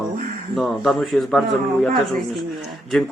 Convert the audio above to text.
No, Danusi jest bardzo miły, ja też No, bardzo jest również mi miło. Dziękuję.